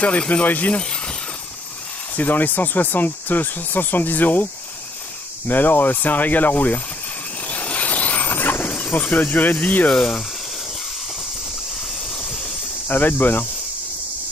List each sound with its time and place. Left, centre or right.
0.3 s speech: left
2.1 s speech: left
5.5 s speech: left
7.4 s vehicle: left
8.7 s speech: left
9.9 s speech: centre
12.2 s a sound: centre
12.8 s speech: left